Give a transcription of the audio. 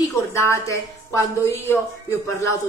Ricordate quando io vi ho parlato